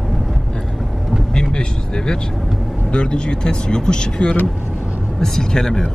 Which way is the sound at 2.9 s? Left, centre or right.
Left.